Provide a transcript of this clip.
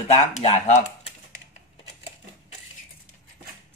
8 dài hơn.